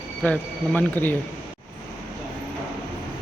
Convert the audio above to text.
આપણે નમન કરીએ.